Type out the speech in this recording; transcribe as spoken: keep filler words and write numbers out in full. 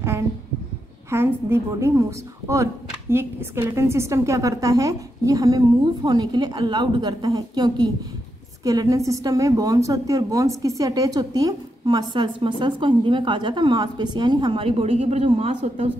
And hence the body moves. और ये skeleton system क्या करता है, ये हमें मूव होने के लिए अलाउड करता है, क्योंकि स्केलेटन सिस्टम में बोन्स होती है और बोन्स किससे अटैच होती है, मसल्स। मसल्स को हिंदी में कहा जाता है मांसपेशी, यानी हमारी बॉडी के ऊपर जो मांस होता है।